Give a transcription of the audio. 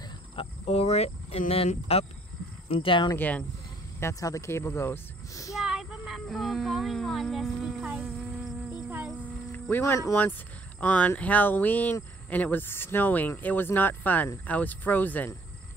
Over it and then up and down again. That's how the cable goes. Yeah, I remember going on this because we went once on Halloween and it was snowing. It was not fun. I was frozen.